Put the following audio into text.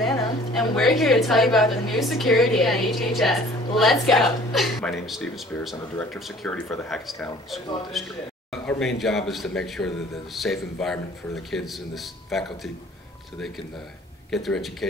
And we're here to tell you about the new security at HHS. Let's go! My name is Stephen Spears. I'm the Director of Security for the Hackettstown School District. Our main job is to make sure that there's a safe environment for the kids and the faculty so they can get their education.